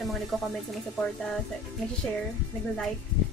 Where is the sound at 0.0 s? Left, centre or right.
Centre.